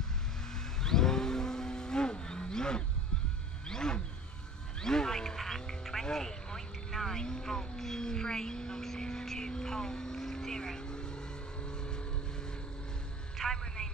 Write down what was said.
Bike pack 20.9 volts. Frame losses 2 poles 0. Time remaining.